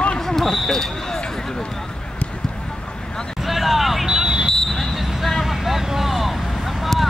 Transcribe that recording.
Okej.